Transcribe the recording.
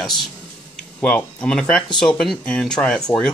Well, I'm going to crack this open and try it for you.